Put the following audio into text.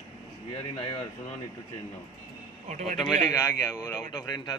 We are in IR, so no need to change now. Automatic आ गया, वो out of range था।